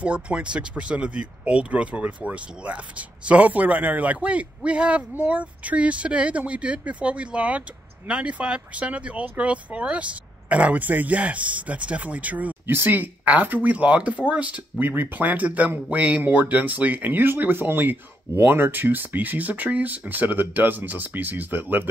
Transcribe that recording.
4.6% of the old growth redwood forest left. So hopefully right now you're like, wait, we have more trees today than we did before we logged 95% of the old growth forest? And I would say, yes, that's definitely true. You see, after we logged the forest, we replanted them way more densely and usually with only one or two species of trees instead of the dozens of species that lived